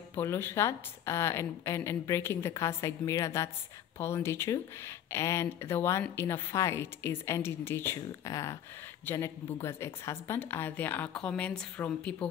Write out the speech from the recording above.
Polo shirt and breaking the car side mirror, that's Paul Ndichu. And the one in a fight is Andy Ndichu, Janet Mbugua's ex-husband. There are comments from people.